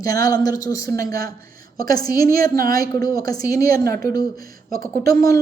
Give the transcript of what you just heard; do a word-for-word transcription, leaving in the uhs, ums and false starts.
జనాలందరూ చూస్తుండగా ఒక సీనియర్ నాయకుడు, ఒక సీనియర్ నటుడు, ఒక కుటుంబంలో.